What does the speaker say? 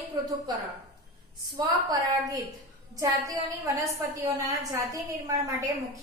પૃથ્થકરણ સ્વપરાગિત જાતિઓની વનસ્પતિઓના જાતિ નિર્માણ માટે મુખ્ય.